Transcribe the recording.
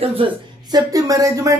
Safety management.